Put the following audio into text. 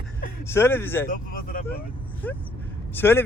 Söyle bize. Toplu fotoğraf abi. Söyle.